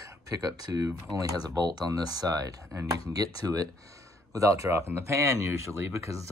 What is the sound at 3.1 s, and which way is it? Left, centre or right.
Speech, right.